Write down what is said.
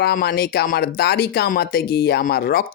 প্রামাণিক আমার দাড়ি কামাতে গিয়ে আমার রক্ত।